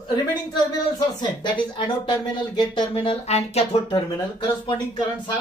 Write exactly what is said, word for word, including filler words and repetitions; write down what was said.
Remaining terminals are same, that is anode terminal, gate terminal and cathode terminal. Corresponding currents are.